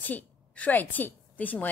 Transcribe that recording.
帅气 뜻이 뭐예요?